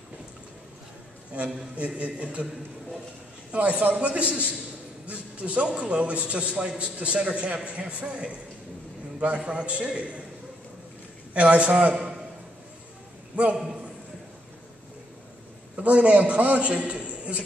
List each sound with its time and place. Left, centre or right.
1.3 s a man's voice: right
3.5 s a man's voice: right
9.4 s a man's voice: right
11.3 s a man's voice: right
15.7 s a man's voice: right